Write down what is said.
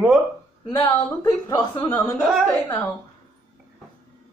Não, não tem próximo não. Não gostei não.